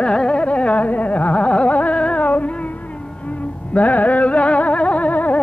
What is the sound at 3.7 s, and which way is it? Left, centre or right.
Music, left.